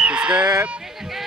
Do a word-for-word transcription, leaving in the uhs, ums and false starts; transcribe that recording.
気をつけ。